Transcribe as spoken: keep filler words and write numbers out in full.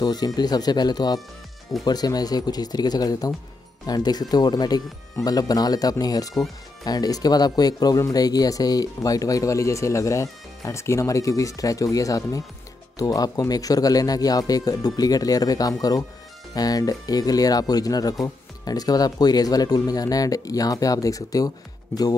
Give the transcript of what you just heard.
तो सिंपली सबसे पहले तो आप ऊपर से मैं इसे कुछ इस तरीके से कर देता हूँ एंड देख सकते हो ऑटोमेटिक मतलब बना लेता है अपने हेयर्स को। एंड इसके बाद आपको एक प्रॉब्लम रहेगी ऐसे वाइट वाइट वाली जैसे लग रहा है एंड स्किन हमारी क्योंकि स्ट्रेच हो गई है साथ में, तो आपको मेक श्योर कर लेना कि आप एक डुप्लीकेट लेयर पे काम करो एंड एक लेयर आप ओरिजिनल रखो। एंड इसके बाद आपको इरेज वाले टूल में जाना है एंड यहाँ पे आप देख सकते हो जो।